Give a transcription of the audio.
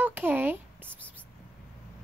Okay. Psst, psst, psst.